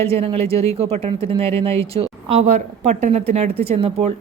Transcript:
ജനങ്ങളെ ജെറീക്കോ പട്ടണത്തിന് നേരെ നയിച്ചു. അവർ പട്ടണത്തിനടുത്ത് ചെന്നപ്പോൾ